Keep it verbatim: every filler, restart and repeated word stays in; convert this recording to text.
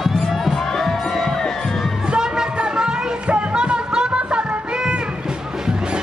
Son nuestras raíces, no nos vamos a rendir.